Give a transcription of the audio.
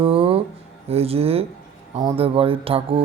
এই যে আমাদের বাড়ির ঠাকুর।